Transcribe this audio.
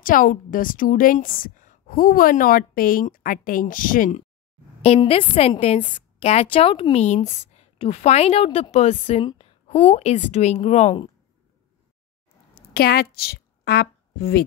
Out the students who were not paying attention. In this sentence, catch out means to find out the person who is doing wrong. Catch up with.